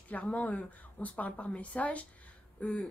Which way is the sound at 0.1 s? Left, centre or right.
Left.